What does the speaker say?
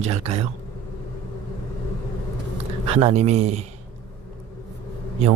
존재할까요? 하나님이.